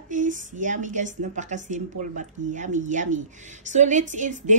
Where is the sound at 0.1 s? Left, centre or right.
Right.